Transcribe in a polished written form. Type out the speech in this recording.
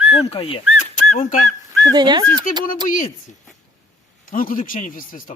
Умка є. Умка. Куди, ні? Не свисти, бо вона боїться. А ну куди кишені свисток.